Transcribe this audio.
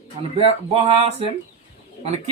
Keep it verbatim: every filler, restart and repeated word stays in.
মানে বে- বহা আছেন, মানে কি।